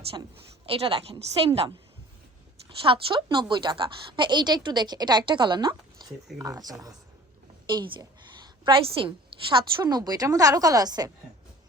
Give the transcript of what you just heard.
এটা দেখেন, সেম দাম 790 টাকা। ভাই, এইটা একটু দেখে, এটা একটা কালার না? আচ্ছা। এই যে প্রাইস সেম 790। এটার মধ্যে আরো কালার আছে। হ্যাঁ।